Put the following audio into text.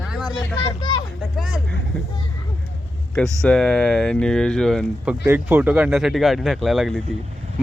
कसं आहे नियोजन, फक्त एक फोटो काढण्यासाठी गाडी ढकलायला लागली ती.